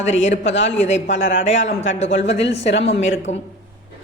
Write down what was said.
இருப்பதால் இதை பலர் அடையாளம் கண்டுகொள்வதில் சிரமம் இருக்கும்.